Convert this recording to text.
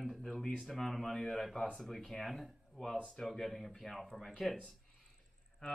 The least amount of money that I possibly can while still getting a piano for my kids.